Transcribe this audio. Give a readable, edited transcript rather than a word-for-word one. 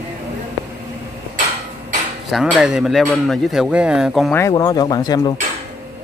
Sẵn ở đây thì mình leo lên mình giới thiệu cái con máy của nó cho các bạn xem luôn.